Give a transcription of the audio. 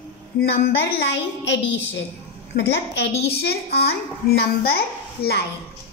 Number line addition, मतलब addition on number line.